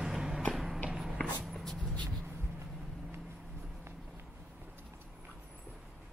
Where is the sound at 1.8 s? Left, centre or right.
Left.